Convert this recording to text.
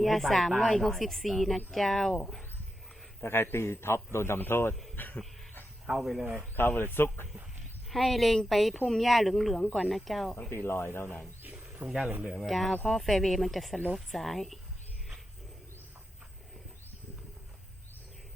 ยะ364นะเจ้า ถ้าใครตี top โดนทำโทษ เข้าไปเลย เข้าไปเลยซุก ให้เลงไปพุ่มหญ้าเหลืองๆก่อนนะเจ้า ต้องตีลอยเท่านั้น ทุ่งหญ้าเหลืองๆนะครับ เจ้าพ่อแฟร์เวย์มันจะ slope ซ้าย